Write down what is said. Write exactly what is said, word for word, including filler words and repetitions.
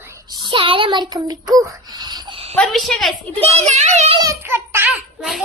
ಶಾಲೆ ಮಾಡ್ಕೊಬೇಕು. ಒಂದ್ ವಿಷಯ ಗೈಸ್, ಇದು ನಾವ್ ಹೇಳೋದ್ ಗೊತ್ತಾ?